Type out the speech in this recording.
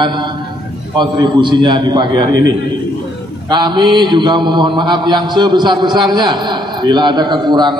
Kontribusinya di pagi hari ini. Kami juga memohon maaf yang sebesar-besarnya bila ada kekurangan.